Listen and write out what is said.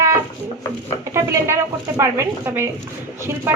এটা ব্লেন্ডারও করতে পারবেন, তবে শিল্পা।